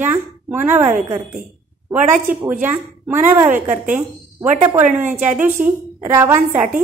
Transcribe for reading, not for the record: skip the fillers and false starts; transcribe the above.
मनोभावे करते. वडाची पूजा मनोभावे करते. वटपौर्णिमेच्या दिवशी रावांसाठी.